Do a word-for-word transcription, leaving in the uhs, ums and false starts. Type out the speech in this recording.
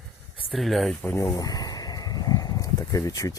Стріляють по ньому. Таке відчуття.